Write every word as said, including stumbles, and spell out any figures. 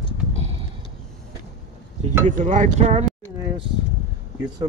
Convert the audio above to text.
Did you get the lifetime in this? Get some.